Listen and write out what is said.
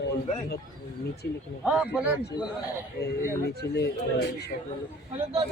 বৃহৎ মিছিল এখানে উপস্থিত হয়েছে। এই মিছিলে সকল।